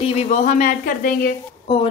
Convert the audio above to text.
हुई वो हम ऐड कर देंगे। और।